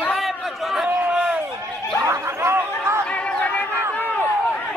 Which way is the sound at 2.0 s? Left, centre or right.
Right.